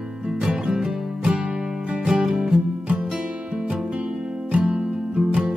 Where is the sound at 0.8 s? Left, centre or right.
Centre.